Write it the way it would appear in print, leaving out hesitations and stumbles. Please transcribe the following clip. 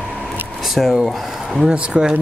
So we're going to go ahead.